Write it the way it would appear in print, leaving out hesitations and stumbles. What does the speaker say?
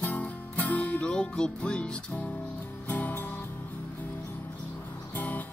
The local priest.